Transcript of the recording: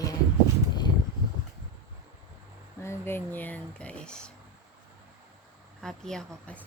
Ayan. Ayan. Mga ganyan, guys. Happy ako kasi.